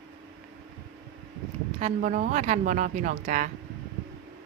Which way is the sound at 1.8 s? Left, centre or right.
Right.